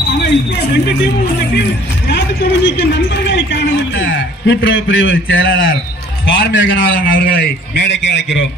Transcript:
ஆனா இப்போ ரெண்டு டீமும் உள்ள டீம் யாரு நண்பர்களை காணவில்லை. கூட்டுறவு பிரிவு செயலாளர் கார்மேகநாதன் அவர்களை மேடைக்கு அழைக்கிறோம்.